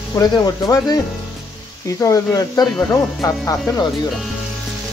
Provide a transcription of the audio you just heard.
Por ahí tenemos el tomate y todo el tarro y pasamos a hacer la batidora.